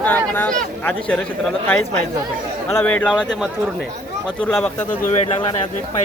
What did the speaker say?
मला आधी शरीर क्षेत्राला काहीच माहीत नव्हतं. मला वेड लावला ते मथुरने. मथुरला बघता तर जो वेड लागला नाही अजून एक.